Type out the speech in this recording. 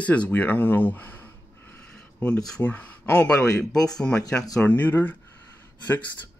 This is weird. I don't know what it's for. Oh, by the way, both of my cats are neutered, fixed.